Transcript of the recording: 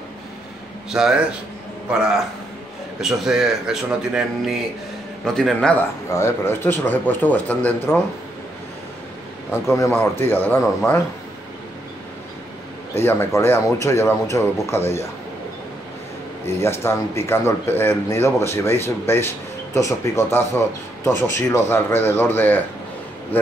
¿Sabes? Para... Eso no tienen ni... No tienen nada, ¿sabes? Pero estos se los he puesto, están dentro. Han comido más ortiga de la normal. Ella me colea mucho y lleva mucho en busca de ella. Y ya están picando el nido, porque si veis todos esos picotazos, todos esos hilos de alrededor de